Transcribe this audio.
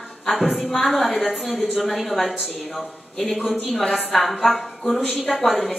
ha preso in mano la redazione del giornalino Valceno e ne continua la stampa con uscita.